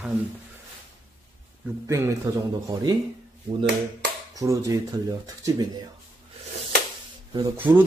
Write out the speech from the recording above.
한 600m 정도 거리. 오늘 구로지하철역 특집이네요. 그래서 구로